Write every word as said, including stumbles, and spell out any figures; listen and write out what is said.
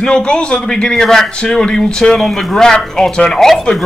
Knuckles at the beginning of Act two, and he will turn on the grab or turn off the